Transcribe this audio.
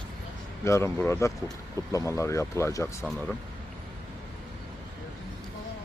Yarın burada kutlamalar yapılacak sanırım.